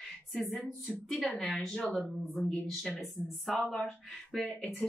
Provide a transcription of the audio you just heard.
Sizin süptil enerji alanınızın genişlemesini sağlar ve